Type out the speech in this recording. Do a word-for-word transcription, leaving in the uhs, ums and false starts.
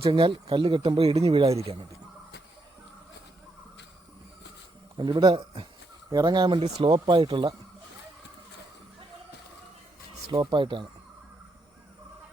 കഴിഞ്ഞാൽ കല്ല് കെട്ടുമ്പോൾ ഇടിഞ്ഞു വീഴാതിരിക്കാൻ വേണ്ടി. ഇവിടെ ഇറങ്ങാൻ വേണ്ടി സ്ലോപ്പായിട്ടുള്ള സ്ലോപ്പായിട്ടാണ്.